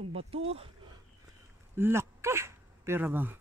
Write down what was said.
Bato. Laki. Pero ba?